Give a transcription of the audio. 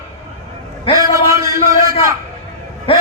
పేదవాడు ఇల్లు లేక.